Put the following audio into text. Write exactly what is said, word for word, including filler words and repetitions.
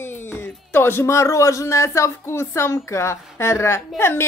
Тоже мороженое со вкусом карамели.